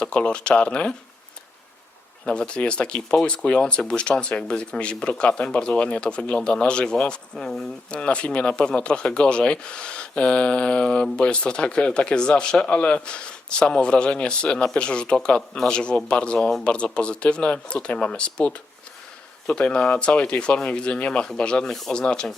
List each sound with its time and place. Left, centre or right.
0.0 s speech: centre
2.2 s speech: centre